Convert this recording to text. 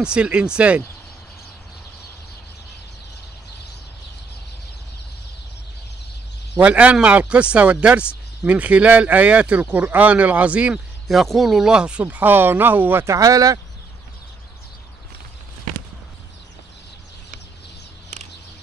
الإنسان. والآن مع القصة والدرس من خلال آيات القرآن العظيم. يقول الله سبحانه وتعالى: